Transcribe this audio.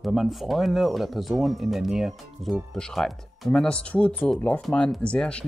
Wenn man Freunde oder Personen in der Nähe so beschreibt. Wenn man das tut, so läuft man sehr schnell